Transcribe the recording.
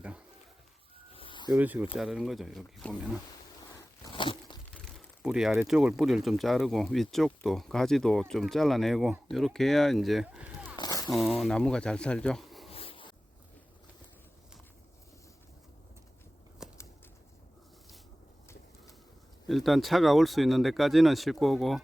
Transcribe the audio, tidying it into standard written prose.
이런 식으로 자르는 거죠. 이렇게 보면은 뿌리 아래쪽을 뿌리를 좀 자르고 위쪽도 가지도 좀 잘라내고 이렇게 해야 이제 나무가 잘 살죠. 일단 차가 올 수 있는 데까지는 싣고 오고.